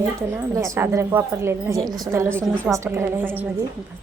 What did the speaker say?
इथं ना ह्यात अद्रक वापरलेलं नाही, फक्त लसूणच वापरलेलं आहे ह्याच्यामध्ये.